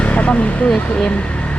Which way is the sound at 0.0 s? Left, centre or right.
Left.